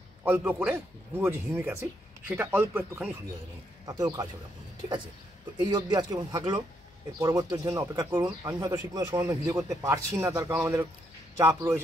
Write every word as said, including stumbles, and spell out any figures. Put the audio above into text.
অল্প করে গুঁড়ো যে হিউমিক অ্যাসিড সেটা অল্প একটুখানি ছড়িয়ে দেবেন, তাতেও কাজ হবে আপনাদের, ঠিক আছে? তো এই অবধি আজকে থাকলো, এর পরবর্তীর জন্য অপেক্ষা করুন। আমি হয়তো ঠিকমতো সময় ভিডিও করতে পারছি না, তার কারণ আমাদের চাপ রয়েছে।